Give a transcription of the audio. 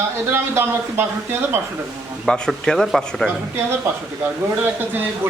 এটার আমি দাম রাখছি 62,500 টাকা মামা। 62,500 টাকা। 62,500 টাকা। আর গরুটার একটা জিনিস।